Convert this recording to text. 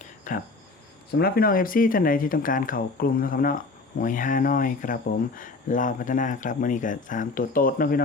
ครับ สำหรับพี่น้อง FC ท่านใดที่ต้องการเข้ากลุ่มนะครับเนาะหวยห้าน้อยครับผมลาวพัฒนาครับมื้อนี้ก็3ตัวโตดเนาะพี่น้อง